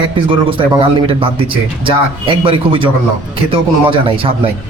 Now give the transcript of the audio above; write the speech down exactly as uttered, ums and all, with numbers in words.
এক পিস গরুর গোস্ত এবং আনলিমিটেড ভাত দিচ্ছে, যা একবারই খুবই জঘন্য, খেতেও কোনো মজা নাই, স্বাদ নাই।